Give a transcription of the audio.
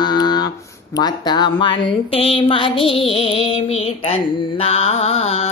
మతమంటే మరి ఏమిటన్నా?